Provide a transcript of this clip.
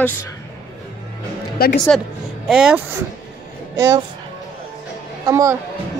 Like I said, F, I'm a.